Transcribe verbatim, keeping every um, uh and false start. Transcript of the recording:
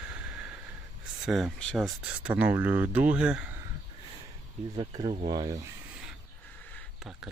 Все, зараз встановлюю дуги і закриваю. Так.